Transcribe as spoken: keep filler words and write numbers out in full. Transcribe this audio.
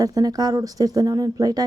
ಇರ್ತಾನೆ, ಕಾರ್ ಓಡಿಸ್ತಿರ್ತಾನೆ, ಅವನೇನು ಫ್ಲೈಟ್.